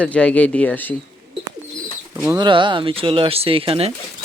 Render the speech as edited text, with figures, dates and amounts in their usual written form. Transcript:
জায়গায় দিয়ে আসি। তো বন্ধুরা, আমি চলে আসছি এখানে।